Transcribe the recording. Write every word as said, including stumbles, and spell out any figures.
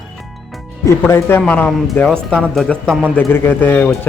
ఇప్పుడైతే మనం దేవస్థాన ధ్వజస్తంభం దగ్గరికి అయితే వచ్చాం.